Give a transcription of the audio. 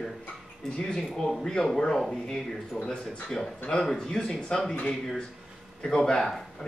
Is using, quote, real world behaviors to elicit skills. In other words, using some behaviors to go back.